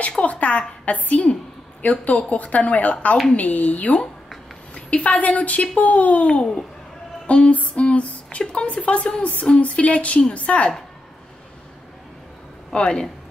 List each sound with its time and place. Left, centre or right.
0.2 s a woman's voice: left
7.2 s female singing: left
7.5 s a woman's voice: left
12.7 s female singing: left